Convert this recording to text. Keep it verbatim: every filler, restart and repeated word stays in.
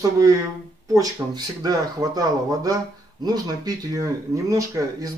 Чтобы почкам всегда хватало вода, нужно пить ее немножко из.